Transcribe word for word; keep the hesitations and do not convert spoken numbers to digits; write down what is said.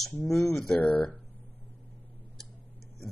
Smoother.